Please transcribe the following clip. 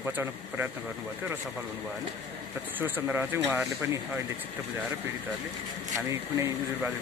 बचाउन प्रयत्न गर्नुभएको थियो र सफल हुनु भएन। र सो सन्दर्भमा चाहिँ उहाँहरूले पनि अहिले चित्त बुझाएर पीडितहरूले हामी कुनै उजुरबाजुर।